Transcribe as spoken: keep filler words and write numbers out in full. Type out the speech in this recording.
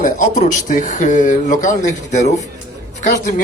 Ale oprócz tych y, lokalnych liderów w każdym